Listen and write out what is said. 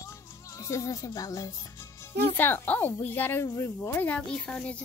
This is Isabella's. You found, oh, we got a reward that we found.